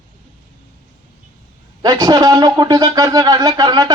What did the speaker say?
192 कोटीचं कर्ज काढलं कर्नाटक.